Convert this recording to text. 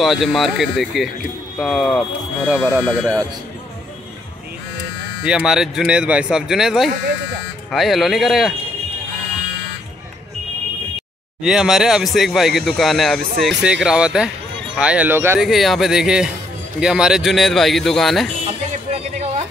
तो आज मार्केट देखिए कितना भरा भरा लग रहा है आज। ये हमारे जुनेद भाई साहब, जुनेद भाई हाय हेलो नहीं करेगा। ये हमारे अभिषेक भाई की दुकान है, अभिषेक रावत है, हाय हेलो का। देखिए यहाँ पे देखिए ये हमारे जुनेद भाई की दुकान है।